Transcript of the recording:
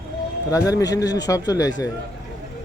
রাজার মেশিন টেশিন সব চলে আসে।